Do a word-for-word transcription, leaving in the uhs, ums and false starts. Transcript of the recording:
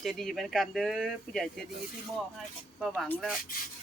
ใจดีเหมือนกันเด้อผู้ใหญ่ใจดีที่มอบให้ป้าหวังแล้ว